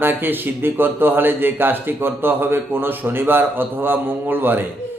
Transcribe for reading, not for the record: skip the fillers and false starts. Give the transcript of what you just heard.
আপনাকে সিদ্ধি করতে হলে যে কাজটি করতে হবে, কোনো শনিবার অথবা মঙ্গলবারে।